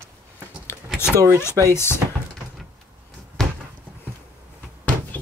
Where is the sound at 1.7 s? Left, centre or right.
Left.